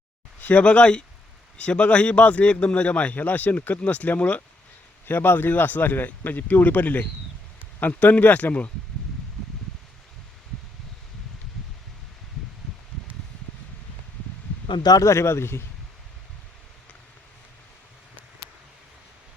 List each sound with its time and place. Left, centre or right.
0.4 s speech: left
14.8 s speech: left
15.1 s a man's voice: left